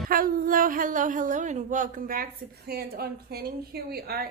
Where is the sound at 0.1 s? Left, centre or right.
Right.